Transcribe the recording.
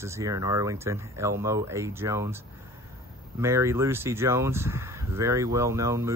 This is here in Arlington, Elmo A. Jones, Mary Lucy Jones, very well-known.